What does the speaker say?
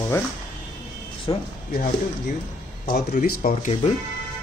Power. So you have to give power through this power cable.